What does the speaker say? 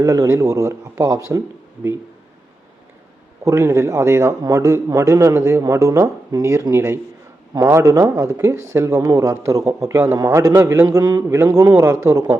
வள்ளல்களில் ஒருவர். அப்போ option B. குறள் நெடில் அதே தான். மடுன்னு மடுனா நீர்நிலை, மாடுனா அதுக்கு செல்வம்னு ஒரு அர்த்தம் இருக்கும். ஓகே, அந்த மாடுனா விலங்குன்னு ஒரு அர்த்தம் இருக்கும்.